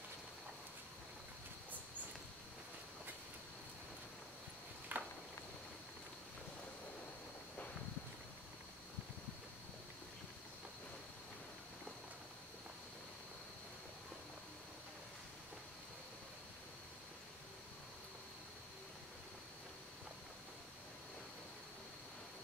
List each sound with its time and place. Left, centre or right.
4.9 s walk: right